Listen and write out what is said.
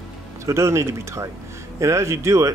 So it doesn't need to be tight. And as you do it,